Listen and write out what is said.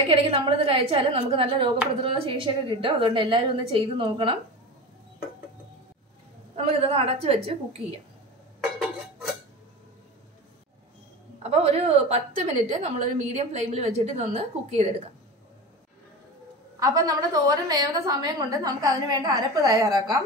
ഇടയ്ക്കിടയ്ക്ക് നമ്മളിത് കഴിച്ചാൽ നമുക്ക് നല്ല രോഗപ്രതിരോധ ശേഷിയൊക്കെ കിട്ടും. അതുകൊണ്ട് എല്ലാവരും ഒന്ന് ചെയ്ത് നോക്കണം. നമുക്കിതൊന്ന് അടച്ചു വെച്ച് കുക്ക് ചെയ്യാം. അപ്പോൾ ഒരു 10 മിനിറ്റ് നമ്മളൊരു മീഡിയം ഫ്ലെയിമിൽ വെച്ചിട്ട് ഇതൊന്ന് കുക്ക് ചെയ്തെടുക്കാം. അപ്പം നമ്മുടെ തോരൻ വേവുന്ന സമയം കൊണ്ട് നമുക്ക് അതിന് വേണ്ട അരപ്പ് തയ്യാറാക്കാം.